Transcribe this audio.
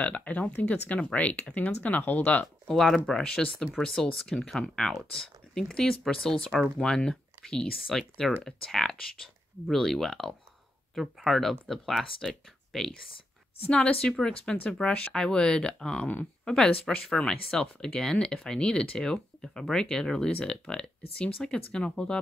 I don't think it's going to break. I think it's going to hold up. A lot of brushes, the bristles can come out. I think these bristles are one piece, like they're attached really well. They're part of the plastic base. It's not a super expensive brush. I would buy this brush for myself again if I needed to, if I break it or lose it, but it seems like it's going to hold up.